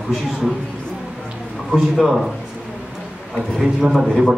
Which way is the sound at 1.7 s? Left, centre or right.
Centre.